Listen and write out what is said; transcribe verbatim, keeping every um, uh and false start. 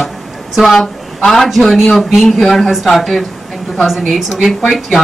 So our, our journey of being here has started in two thousand eight, so we are quite young.